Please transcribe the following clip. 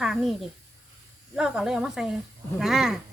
างนี่ดิ เราก็เลยเอามาใส่นะ